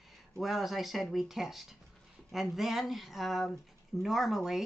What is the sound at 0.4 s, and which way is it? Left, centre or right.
Speech, centre.